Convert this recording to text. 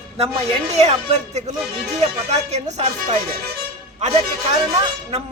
ನಮ್ಮ NDA ಅಭ್ಯರ್ಥಿಗಳು ವಿಜಯ ಪತಾಕೆಯನ್ನು ಸಾರಿಸ್ತಾ ಇದೆ. ಅದಕ್ಕೆ ಕಾರಣ ನಮ್ಮ.